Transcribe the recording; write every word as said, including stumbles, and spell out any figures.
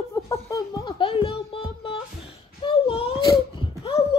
Mama, hello, Mama. Hello. Hello.